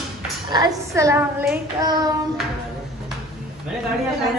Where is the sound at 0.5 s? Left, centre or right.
Centre.